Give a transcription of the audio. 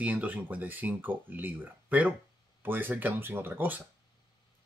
155 libras. Pero puede ser que anuncien otra cosa.